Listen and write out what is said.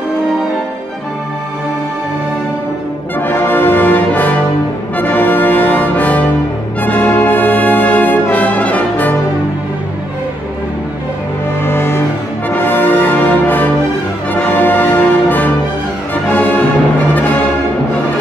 (no speech)